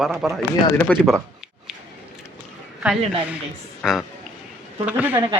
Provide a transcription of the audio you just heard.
പറ പറ, ഇനി അതിനെപ്പറ്റി പറ. കല്ലുണ്ടായിരുന്നു ഗൈസ്. ആ. തുടക്കത്തിൽ തന്നെ.